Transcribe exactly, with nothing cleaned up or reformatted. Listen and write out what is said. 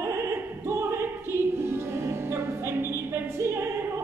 Dove chi dice che un femminil pensiero.